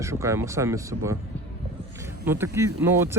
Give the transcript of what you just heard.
Шукаємо самі з собою. Ну такий, ну оце.